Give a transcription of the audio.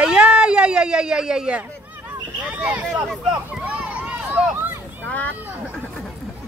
Ya. Stop, stop, stop. Stop.